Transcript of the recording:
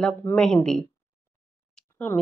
मेहंदी। हम।